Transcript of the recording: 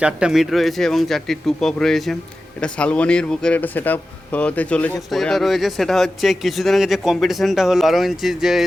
4টা মিড রয়েছে এবং 4টি টু পপ রয়েছে। এটা শালবনির বুকের একটা সেট হতে চলেছে। যেটা রয়েছে সেটা হচ্ছে কিছুদিন আগে যে কম্পিটিশানটা হলো 12 ইঞ্চির যে